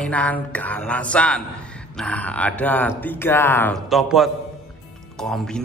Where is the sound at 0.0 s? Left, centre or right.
Centre.